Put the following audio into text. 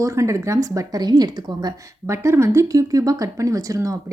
400 grams பட்டரையும் எடுத்துக்கோங்க. Butter வந்து cube க்யூபாக cut பண்ணி வச்சுருந்தோம்.